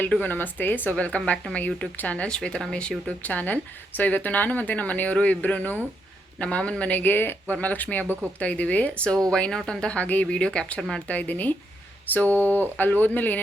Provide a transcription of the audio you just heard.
ಎಲ್ರಿಗೂ ನಮಸ್ತೆ. So welcome back to my YouTube channel, Shweta Ramesh YouTube channel. So ಇವತ್ತು ನಾನು ಮತ್ತು ನಮ್ಮ ಮನೆಯವರು ಇಬ್ಬರೂ ನಮ್ಮ ಮಾಮನ ಮನೆಗೆ ವರಮಹಾಲಕ್ಷ್ಮಿ ಹಬ್ಬಕ್ಕೆ ಹೋಗ್ತಾ ಇದ್ದೀವಿ. So why not ಅಂತ ಹಾಗೆ ಈ ವಿಡಿಯೋ ಕ್ಯಾಪ್ಚರ್ ಮಾಡ್ತಾ ಇದ್ದೀನಿ. ಸೊ ಅಲ್ಲಿ ಹೋದ್ಮೇಲೆ.